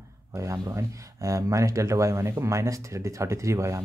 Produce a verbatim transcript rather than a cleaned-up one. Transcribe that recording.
भयो हाम्रो। अनि minus delta y भनेको minus thirty thirty three भयो।